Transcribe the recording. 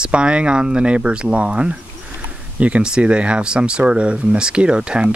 Spying on the neighbor's lawn, you can see they have some sort of mosquito tent.